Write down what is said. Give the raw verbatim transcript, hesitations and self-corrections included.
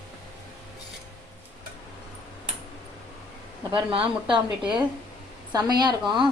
இந்த பாரும்மா, முட்டை ஆம்லேட்டு செம்மையாக இருக்கும்.